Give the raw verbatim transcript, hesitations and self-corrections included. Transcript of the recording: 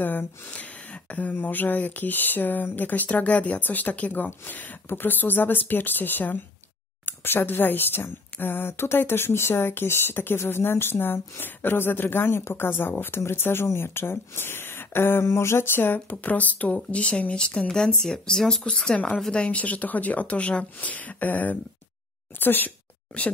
może jakiś, jakaś tragedia, coś takiego. Po prostu zabezpieczcie się przed wejściem. Tutaj też mi się jakieś takie wewnętrzne rozedrganie pokazało w tym rycerzu mieczy. Możecie po prostu dzisiaj mieć tendencję w związku z tym, ale wydaje mi się, że to chodzi o to, że coś się